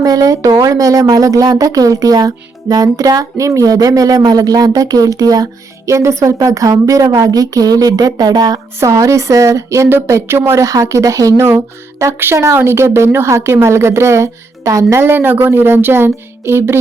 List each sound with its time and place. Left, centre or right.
0.0 s speech: right
8.8 s speech: right